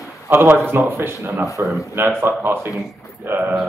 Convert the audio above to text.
Otherwise, it's not efficient enough for him. You know, it's like passing.